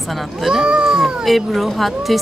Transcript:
Sanatları, Ebru, Hat,